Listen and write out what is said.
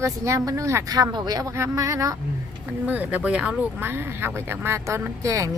ก็สิย่างมันนึงหักคำเพราะว่าเอาบักคำมาเนาะ มันมืดแล้วบ่อยากเอาลูกมาเฮาก็อยากมาตอนมันแจ้ง.